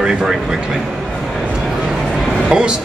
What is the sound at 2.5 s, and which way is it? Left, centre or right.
Speech, right.